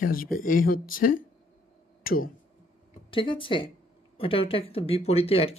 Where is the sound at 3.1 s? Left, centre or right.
Left.